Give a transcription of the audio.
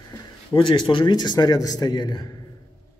Вот здесь тоже, видите, снаряды стояли.